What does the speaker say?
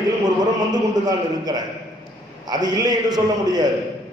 ஒரு புறம் வந்து கொண்டுதான் இருக்கிறார். அது இல்லை என்று சொல்ல முடியாது.